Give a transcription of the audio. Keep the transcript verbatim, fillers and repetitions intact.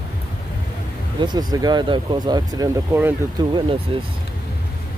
This is the guy that caused the accident according to two witnesses.